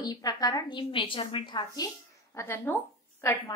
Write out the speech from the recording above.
ಈ ಪ್ರಕಾರ ನಿಮ್ ಮೆಜರ್ಮೆಂಟ್ ಹಾಕಿ ಅದನ್ನು ಕಟ್.